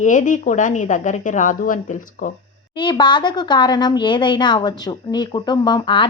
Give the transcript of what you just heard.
ఏది కూడా నీ దగ్గరికి రాదు అని తెలుసుకో. నీ బాధకు కారణం ఏదైనా అవ్వచ్చు. నీ కుటుంబం.